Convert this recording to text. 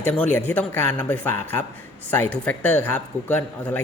จำนวนเหรียญที่ต้องการนำไปฝากครับ ใส่ two factor ครับ Google.